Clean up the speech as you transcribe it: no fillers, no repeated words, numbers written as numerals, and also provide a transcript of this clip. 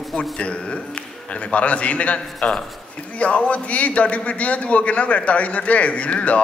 කොට මේ පරණ සීන් එකනේ. සිරියාවතී දඩි පිටිය දුවගෙන වැටයිනට ඇවිල්ලා.